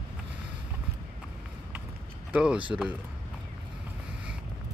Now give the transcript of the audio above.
どうする？